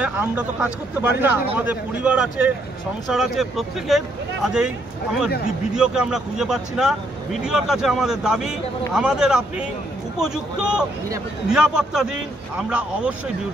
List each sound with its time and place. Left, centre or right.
0.0 s a man's voice: centre